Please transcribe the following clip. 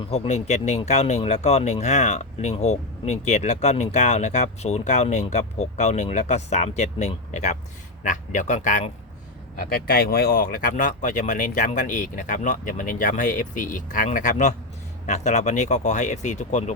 61 71 91 แล้วก็ 15 16 17 แล้วก็ 19 นะครับ 091 กับ 691 แล้วก็ 371 นะครับนะเดี๋ยวกลางๆใกล้ๆหวยออกนะครับเนาะก็จะมาเน้นย้ำกันอีกนะครับเนาะจะมาเน้นย้ำให้ FC อีกครั้งนะครับเนาะ นะสำหรับวันนี้ก็ขอให้ FC ทุกคน